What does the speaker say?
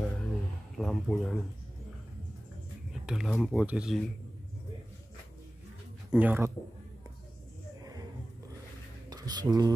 Ini lampunya nih, ada lampu jadi nyorot. Terus ini.